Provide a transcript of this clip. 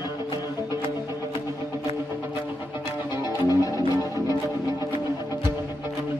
(no speech)